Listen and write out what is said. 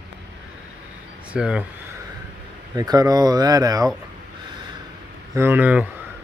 So I cut all of that out. I don't know.